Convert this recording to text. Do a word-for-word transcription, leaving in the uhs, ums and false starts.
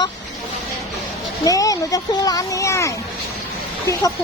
นี่หนูจะซื้อร้านนี้ไง ที่เขา